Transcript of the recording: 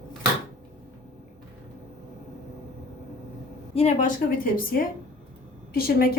Yine başka bir tepsiye pişirme